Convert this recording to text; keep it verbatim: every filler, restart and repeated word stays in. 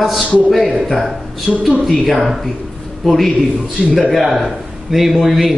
Va scoperta su tutti i campi, politico, sindacale, nei movimenti.